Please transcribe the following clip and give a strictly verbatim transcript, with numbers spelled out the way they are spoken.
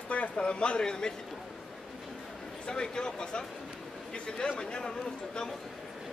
Estoy hasta la madre de México. ¿Y saben qué va a pasar? Que si el día de mañana no nos juntamos,